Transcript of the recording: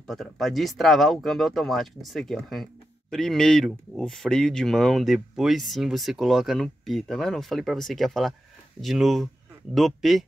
Pra destravar o câmbio automático disso aqui, ó. Primeiro, o freio de mão, depois sim você coloca no P, tá vendo? Eu falei pra você que ia falar de novo do P.